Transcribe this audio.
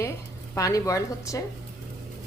পানি বয়েল হচ্ছে।